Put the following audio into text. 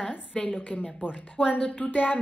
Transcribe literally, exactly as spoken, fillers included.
De lo que me aporta. Cuando tú te amas,